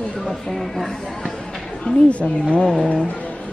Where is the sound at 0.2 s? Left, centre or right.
Centre.